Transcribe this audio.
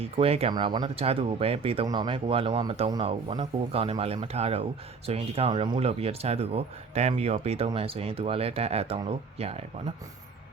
ကိုယ့်ရဲ့ကင်မရာပေါ့နော်တခြားသူကိုပဲပေးသုံးတော့မယ်ကိုကလုံးဝမသုံးတော့ဘူးပေါ့နော်ကိုယ့်အကောင့်ထဲမှာလည်းမထားတော့ဘူးဆိုရင်ဒီကောင်ကို remove လုပ်ပြီးတော့တခြားသူကိုတန်းပြီးတော့ပေးသုံးမယ်ဆိုရင်သူကလည်းတန်းအပ်သုံးလို့ရတယ်ပေါ့နော်။